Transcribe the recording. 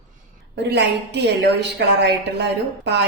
ഒരു light yellowish കളറായിട്ടുള്ള ഒരു